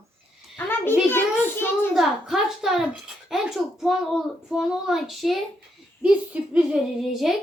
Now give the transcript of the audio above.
Ama Videonun sonunda kaç tane en çok puanı olan kişiye bir sürpriz verilecek.